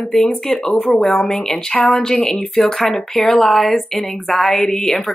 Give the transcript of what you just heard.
Things get overwhelming and challenging and you feel kind of paralyzed in anxiety and